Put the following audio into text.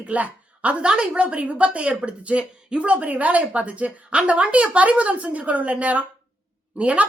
இருக்குல்ல, அதுதானே இவ்வளவு பெரிய விபத்தை ஏற்படுத்துச்சு, இவ்வளவு பெரிய வேலையை பார்த்துச்சு. அந்த வண்டியை பறிமுதல் செஞ்சிருக்கணும்ல நேரம். நீ என்ன?